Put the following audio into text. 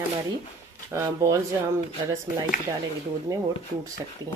हमारी बॉल्स जो हम रसमलाई की डालेंगे दूध में वो टूट सकती हैं।